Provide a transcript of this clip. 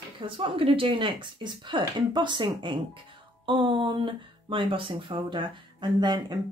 Because what I'm going to do next is put embossing ink on my embossing folder and then